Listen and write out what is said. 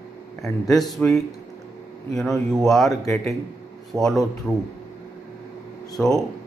And this week, you are getting follow through. So